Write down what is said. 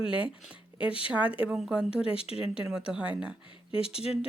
এর স্বাদ এবং গন্ধ রেস্টুরেন্টের মতো হয় না। রেস্টুরেন্টের।